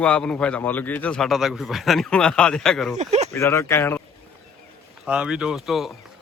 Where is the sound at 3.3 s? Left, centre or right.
Centre.